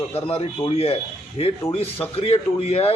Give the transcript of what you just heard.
करणारी टोळी आहे. हे टोळी सक्रिय टोळी आहे.